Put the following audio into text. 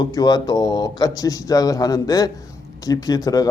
기독교와 똑같이 시작을 하는데 깊이 들어가.